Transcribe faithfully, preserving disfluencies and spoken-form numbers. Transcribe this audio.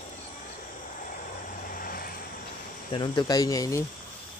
Dan untuk kayunya ini.